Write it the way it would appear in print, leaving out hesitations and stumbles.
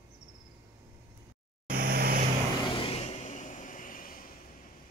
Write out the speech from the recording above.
(no speech)